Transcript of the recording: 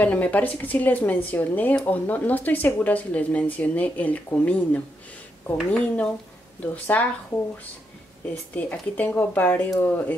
Bueno, me parece que sí les mencioné, o no, no estoy segura si les mencioné el comino. Comino, dos ajos. Aquí tengo varios.